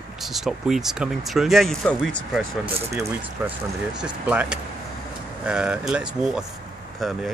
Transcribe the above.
To stop weeds coming through? Yeah, you put a weed suppressor under. There'll be a weed suppressor under here. It's just black. It lets water permeate.